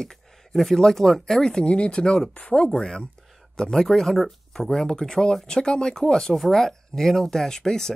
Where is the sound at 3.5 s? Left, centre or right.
Centre.